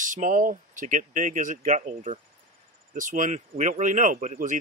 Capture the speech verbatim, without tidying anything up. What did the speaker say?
Small to get big as it got older. This one, we don't really know, but it was either